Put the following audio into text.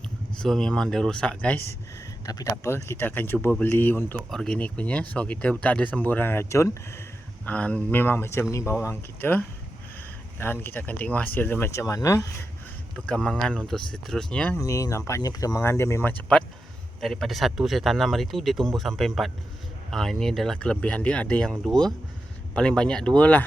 So memang dia rosak guys. Tapi tak apa, kita akan cuba beli untuk organik punya. So kita tak ada semburan racun. Memang macam ni bawang kita. Dan kita akan tengok hasil dia macam mana, perkembangan untuk seterusnya. Ni nampaknya perkembangan dia memang cepat. Daripada satu saya tanam hari tu, dia tumbuh sampai empat. Ini adalah kelebihan dia. Ada yang dua, paling banyak dua lah.